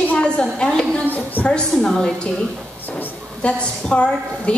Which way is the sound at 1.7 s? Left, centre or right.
Centre.